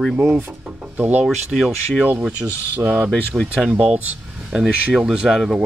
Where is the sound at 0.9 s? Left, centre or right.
Right.